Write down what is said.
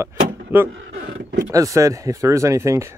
Look, as I said, if there is anything,